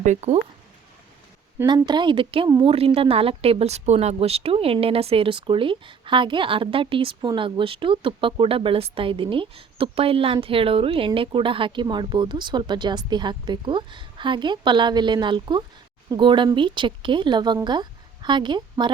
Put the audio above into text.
ಬೇಕು. ನಂತರ ಇದಕ್ಕೆ 3ರಿಂದ 4 ಟೇಬಲ್ ಸ್ಪೂನ್ ಆಗುವಷ್ಟು ಎಣ್ಣೆನ ಸೇರಿಸ್ಕೊಳ್ಳಿ. ಹಾಗೆ ಅರ್ಧ ಟೀ ಸ್ಪೂನ್ ಆಗುವಷ್ಟು ತುಪ್ಪ ಕೂಡ ಬಳಸ್ತಾ ಇದ್ದೀನಿ. ತುಪ್ಪ ಇಲ್ಲ ಅಂತ ಹೇಳೋರು ಎಣ್ಣೆ ಕೂಡ ಹಾಕಿ ಮಾಡ್ಬೋದು, ಸ್ವಲ್ಪ ಜಾಸ್ತಿ ಹಾಕಬೇಕು. ಹಾಗೆ ಪಲಾವ್ ಎಲೆ 4, ಗೋಡಂಬಿ, ಚಕ್ಕೆ, ಲವಂಗ, ಹಾಗೆ.